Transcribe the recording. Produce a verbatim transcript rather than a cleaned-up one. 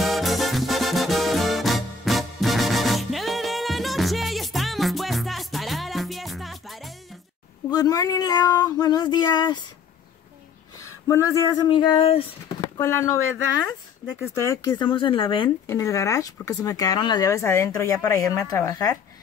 Nueve de la noche y estamos puestas para la fiesta, para el... Good morning, Leo. Buenos días. Buenos días, amigas. Con la novedad de que estoy aquí, estamos en la van, en el garage, porque se me quedaron las llaves adentro ya para irme a trabajar.